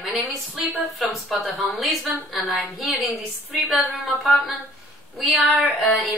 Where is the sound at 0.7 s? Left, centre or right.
Centre.